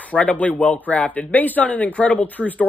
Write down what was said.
Incredibly well-crafted. Based on an incredible true story.